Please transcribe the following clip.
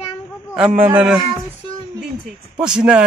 आमामामा, पसिना।